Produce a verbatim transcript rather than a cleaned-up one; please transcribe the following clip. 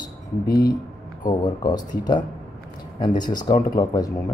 B over cos theta, and this is counterclockwise moment.